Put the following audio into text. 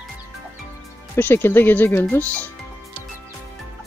Bu şekilde gece gündüz.